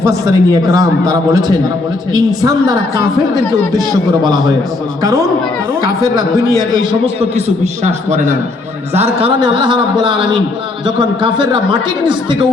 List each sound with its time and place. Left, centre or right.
0.3 s a man's voice: centre
3.7 s a man's voice: centre
5.8 s speech: left
7.2 s speech: right